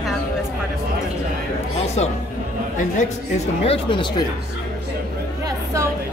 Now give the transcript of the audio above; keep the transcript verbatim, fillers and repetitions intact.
Have you as part of the team. Awesome. And next is the marriage ministry. Yes, so.